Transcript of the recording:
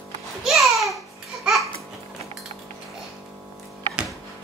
Yeah.